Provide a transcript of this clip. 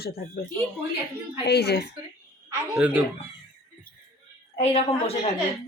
বসে থাকবে, এই যে এইরকম বসে থাকবে।